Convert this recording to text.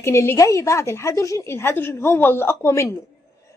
لكن اللي جاي بعد الهيدروجين، الهيدروجين هو اللي أقوى منه.